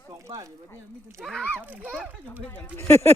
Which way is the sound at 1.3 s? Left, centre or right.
Centre.